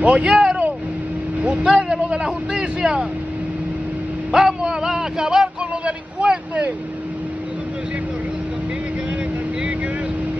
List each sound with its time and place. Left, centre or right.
0.0 s speech: right
4.3 s speech: centre